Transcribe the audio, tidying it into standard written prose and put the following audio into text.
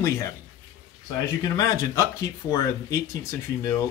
Heavy. So as you can imagine, upkeep for an 18th century mill